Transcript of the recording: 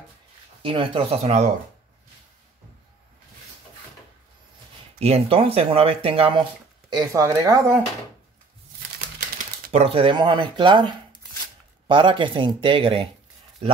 Y nuestro sazonador. Y entonces, una vez tengamos eso agregado, procedemos a mezclar para que se integre.